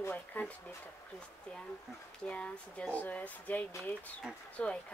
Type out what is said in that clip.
I can't date a Christian. Yeah, sijazoea, sijai date. So I